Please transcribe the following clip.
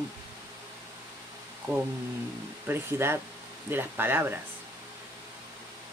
complejidad de las palabras.